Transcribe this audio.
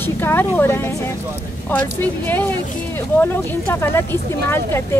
शिकार हो रहे हैं। और फिर ये है कि वो लोग इनका गलत इस्तेमाल करते।